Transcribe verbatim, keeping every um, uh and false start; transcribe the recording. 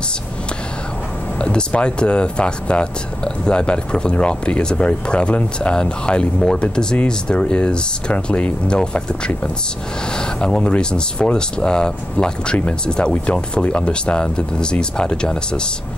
Despite the fact that diabetic peripheral neuropathy is a very prevalent and highly morbid disease, there is currently no effective treatments. And one of the reasons for this uh, lack of treatments is that we don't fully understand the disease pathogenesis.